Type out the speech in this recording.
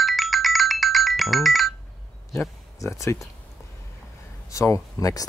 And yep, that's it. So next